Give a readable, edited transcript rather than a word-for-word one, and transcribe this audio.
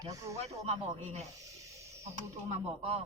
เดี๋ยวครูก็โทรมาบอกเองแหละ พอครูโทรมาบอกก็